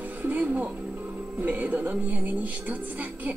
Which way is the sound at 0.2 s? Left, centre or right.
Right.